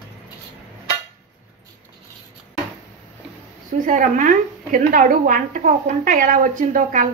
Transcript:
చూసారమ్మా, కింద అడుగు అంటుకోకుండా ఎలా వచ్చిందో కలర్.